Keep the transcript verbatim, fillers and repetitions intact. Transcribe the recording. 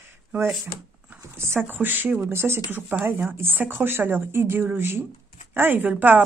Ouais, s'accrocher, oui, mais ça c'est toujours pareil, hein. Ils s'accrochent à leur idéologie. Ah, ils veulent pas.